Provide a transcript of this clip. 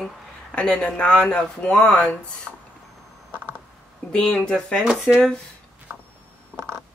And then the Nine of Wands, being defensive.